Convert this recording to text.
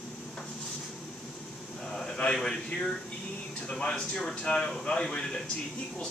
Evaluated here, e to the minus t over tau evaluated at t equals